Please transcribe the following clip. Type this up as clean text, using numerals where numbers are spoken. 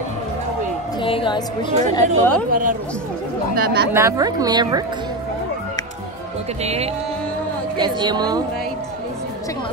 Okay, guys, we're here at the Maverick. Look at that. That's Emma. Check my.